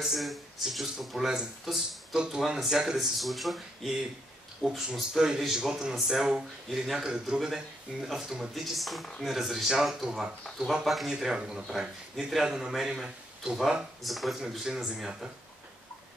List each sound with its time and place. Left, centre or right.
0.0 s speech: centre
3.2 s speech: centre
4.9 s speech: centre
14.0 s speech: centre